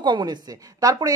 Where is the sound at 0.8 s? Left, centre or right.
Right.